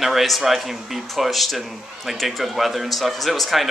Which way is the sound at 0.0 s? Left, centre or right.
Centre.